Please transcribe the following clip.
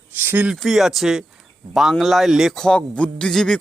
শিল্পী আছে, বাংলায় লেখক বুদ্ধিজীবী।